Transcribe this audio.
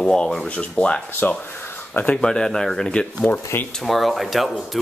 Wall and it was just black. So I think my dad and I are going to get more paint tomorrow. I doubt we'll do